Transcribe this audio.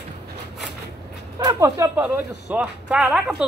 Ah, cortei a paródia só. Caraca, tô